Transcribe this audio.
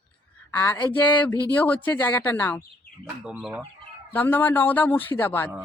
আর এই যে ভিডিও হচ্ছে, জায়গাটার নাম? দমদমা। দমদমা, নওদা, মুর্শিদাবাদ। হ্যাঁ।